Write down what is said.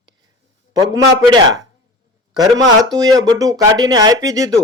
પગમાં પડ્યા. ઘરમાં હતું એ બધું કાઢીને આપી દીધું.